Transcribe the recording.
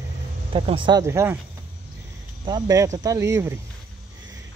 Tá cansado já? Tá aberto, tá livre.